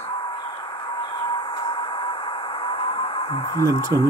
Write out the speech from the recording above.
Length on.